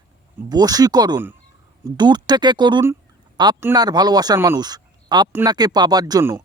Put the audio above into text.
বশীকরণ দূর থেকে করুন, আপনার ভালোবাসার মানুষ আপনাকে পাবার জন্য।